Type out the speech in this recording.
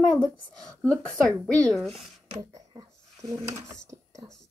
My lips look so weird. The crusty, musty, dusty.